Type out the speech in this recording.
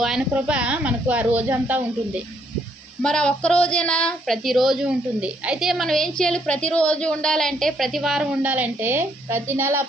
ఆయన కృప మనకు ఆ రోజంతా ఉంటుంది. మరి ఆ ఒక్క రోజైనా ప్రతిరోజు ఉంటుంది. అయితే మనం ఏం చేయాలి? ప్రతిరోజు ఉండాలంటే, ప్రతి వారం ఉండాలంటే, ప్రతి నెల.